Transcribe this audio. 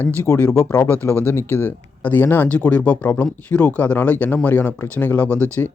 5 கோடி ரூபாய் ப்ராப்ளத்தில் வந்து நிற்கிது. அது என்ன 5 கோடி ரூபாய் ப்ராப்ளம், ஹீரோவுக்கு அதனால் என்ன மாதிரியான பிரச்சனைகள்லாம் வந்துச்சு?